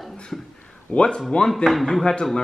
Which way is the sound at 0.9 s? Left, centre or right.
Left.